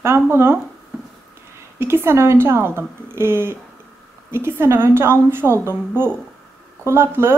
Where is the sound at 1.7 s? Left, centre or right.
Right.